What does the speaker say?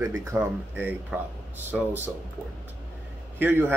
They become a problem. So, so important. Here you have.